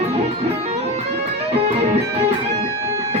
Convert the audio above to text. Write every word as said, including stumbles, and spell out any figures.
(no speech)